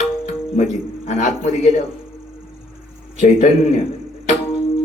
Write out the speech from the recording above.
मस्जिद. आणि आतमध्ये गेल्यावर चैतन्य.